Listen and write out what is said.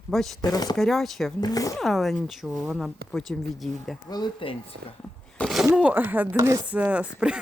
Бачите, розкарячив, ну, але нічого, вона потім відійде. Велетенська. Ну, Денис.